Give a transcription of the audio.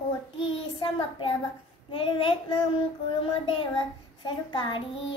कोटी समप्रभ निर्विघ्नं कुरु देव सर्वकार्येषु.